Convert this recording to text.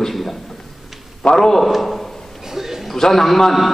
것입니다. 바로 부산항만.